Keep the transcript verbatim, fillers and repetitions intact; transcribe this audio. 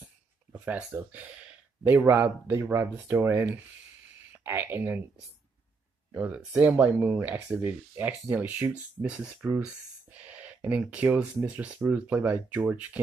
Mephisto. They rob they rob the store, and and then or Sam White Moon accidentally, accidentally shoots Missus Spruce and then kills Mister Spruce, played by George Kent.